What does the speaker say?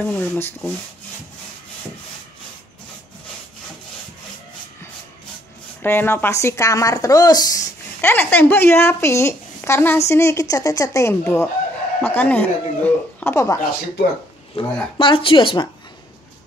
Ngono lho maksudku. Renovasi kamar terus. Kayak nek tembok ya apik, karena sini iki cat-cat tembok. Makanya apa, Pak? Kasih buat. Malah jos, Pak.